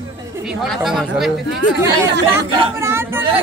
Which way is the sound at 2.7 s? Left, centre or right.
Centre.